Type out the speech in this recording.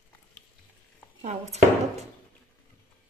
ها هو تخلط.